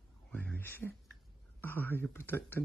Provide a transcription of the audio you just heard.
Where is she? Oh, you're protecting.